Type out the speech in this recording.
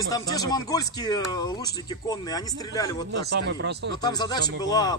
Там те же монгольские лучники конные, они стреляли вот так. Самое простое. Но там задача была